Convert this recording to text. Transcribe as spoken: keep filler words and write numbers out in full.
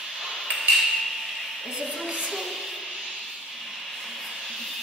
Altså, prøv at se.